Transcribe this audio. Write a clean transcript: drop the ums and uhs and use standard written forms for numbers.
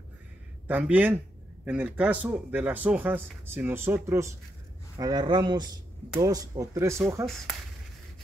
También en el caso de las hojas, si nosotros agarramos dos o tres hojas,